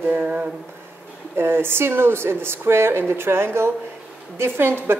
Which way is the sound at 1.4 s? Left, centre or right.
Right.